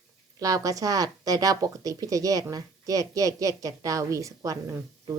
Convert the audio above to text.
ราวกระชาติ แต่ดาวปกติพี่จะแยกนะ แยกแยกแยกจากดาววีสักวันหนึ่งดู